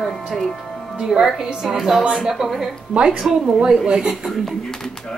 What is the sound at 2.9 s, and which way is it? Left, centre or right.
Speech, right.